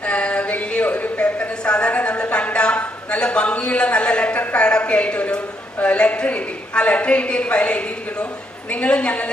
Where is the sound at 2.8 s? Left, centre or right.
Left.